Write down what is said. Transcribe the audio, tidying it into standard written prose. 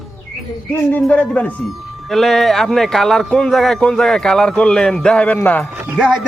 3 দিন ধরে দিবানিছি। তাহলে আপনি কালার কোন জায়গায় কোন জায়গায় কালার করলেন দেখাবেন না? দেখাই।